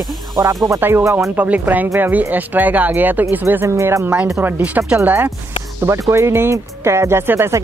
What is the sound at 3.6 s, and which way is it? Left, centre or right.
Speech, right.